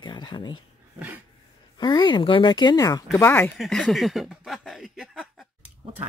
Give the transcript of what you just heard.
God, honey. All right, I'm going back in now. Goodbye. Bye. What time?